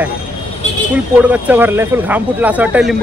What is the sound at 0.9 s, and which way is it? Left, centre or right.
Speech, centre.